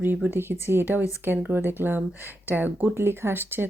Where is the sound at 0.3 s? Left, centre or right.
Right.